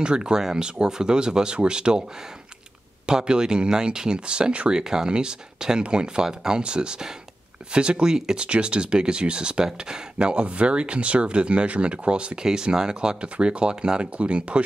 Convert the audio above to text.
Grams, or for those of us who are still populating 19th century economies, 10.5 ounces. Physically, it's just as big as you suspect. Now, a very conservative measurement across the case, 9 o'clock to 3 o'clock, not including push.